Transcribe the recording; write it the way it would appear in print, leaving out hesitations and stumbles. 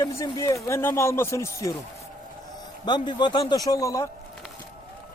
Bizim bir önlem almasını istiyorum. Ben bir vatandaş olarak.